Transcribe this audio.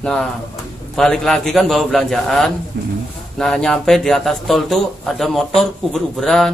Nah, balik lagi kan bawa belanjaan. Nah, nyampe di atas tol tuh ada motor uber-uberan.